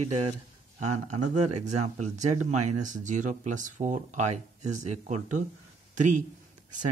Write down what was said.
Consider on another example, z minus 0 plus 4i is equal to 3.